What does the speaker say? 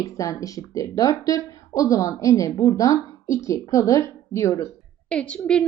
Eksen eşittir 4'tür. O zaman n'e buradan 2 kalır diyoruz. Evet, şimdi bir